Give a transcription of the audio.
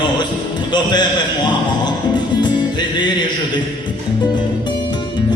До тебе, мамо, ти вірі жди.